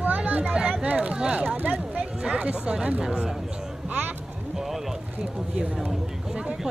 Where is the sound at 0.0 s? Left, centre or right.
Right.